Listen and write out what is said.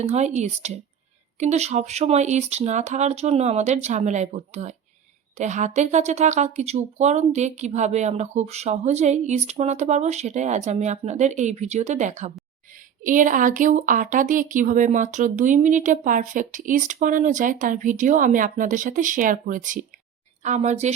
হয় ইস্টের, কিন্তু সবসময় ইস্ট না থাকার জন্য আমাদের ঝামেলায় পড়তে হয়। তাই হাতের কাছে থাকা কিছু উপকরণ দিয়ে কিভাবে আমরা খুব সহজেই ইস্ট বানাতে পারবো সেটাই আজ আমি আপনাদের এই ভিডিওতে দেখাবো। এর আগেও আটা দিয়ে কিভাবে মাত্র 2 মিনিটে পারফেক্ট ইস্ট বানানো যায় তার ভিডিও আমি আপনাদের সাথে শেয়ার করেছি। আমার যে